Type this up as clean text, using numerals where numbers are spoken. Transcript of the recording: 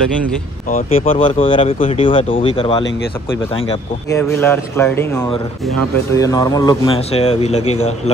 लगेंगे और paper work वगैरह भी कुछ ड्यू है तो वो भी करवा लेंगे, सब कुछ बताएंगे आपको। ये अभी लार्ज क्लाइडिंग और यहाँ पे तो ये नॉर्मल लुक में ऐसे अभी लगेगा।